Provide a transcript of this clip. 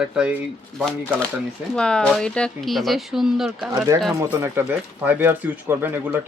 একটা এই বাঙ্গি কালারটা নিছে। ওয়াও, এটা কি যে সুন্দর কালারটা। আর দেখার মতন একটা bag, 5 years use করবেন এগুলো।